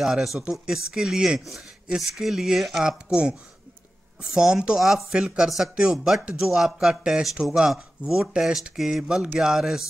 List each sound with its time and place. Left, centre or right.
0.0 s a man's voice: centre